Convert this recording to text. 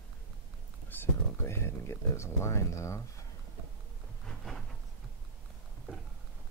So I'll go ahead and get those lines off.